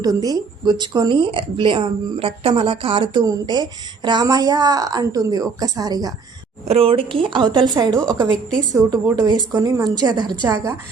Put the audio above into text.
ఉంటుంది. గుచ్చుకొని రక్తం అలా కారుతూ ఉంటే రామయ్య అంటుంది ఒక్కసారిగా. రోడ్డుకి అవతల సైడు ఒక వ్యక్తి సూటు బూటు వేసుకొని మంచిగా దర్జాగా.